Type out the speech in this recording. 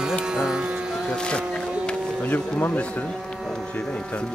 Ha, yapacağım. Önce bir kumanda istedim. Şeyden internet.